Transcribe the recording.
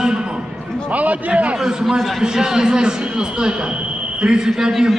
Молодец! Готовится мальчик Защита, стойка. 31.